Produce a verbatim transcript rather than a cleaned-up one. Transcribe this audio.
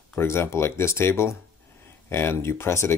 For example, like this table, and you press it